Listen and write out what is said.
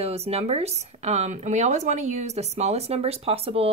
Those numbers, and we always want to use the smallest numbers possible.